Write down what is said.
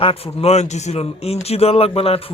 8 foot 9 ইঞ্চি ছিল, ইঞ্চি দেওয়ার লাগবে না, 8 ফুট।